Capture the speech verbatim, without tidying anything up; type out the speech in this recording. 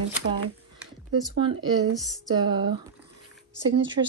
Bag. This one is the Signature.